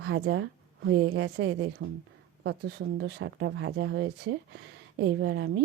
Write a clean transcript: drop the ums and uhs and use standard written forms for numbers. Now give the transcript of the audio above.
ভাজা হয়ে গেছে। দেখুন কত সুন্দর শাকটা ভাজা হয়েছে। এইবার আমি